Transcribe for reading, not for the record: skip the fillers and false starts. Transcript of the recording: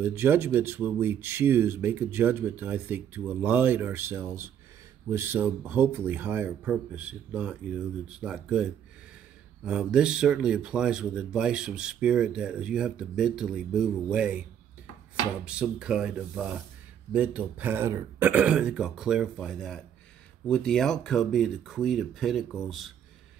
And judgments, when we choose, make a judgment, I think, to align ourselves with some hopefully higher purpose. If not, you know, it's not good. This certainly implies with advice from Spirit that you have to mentally move away from some kind of mental pattern. I think I'll clarify that. With the outcome being the Queen of Pentacles.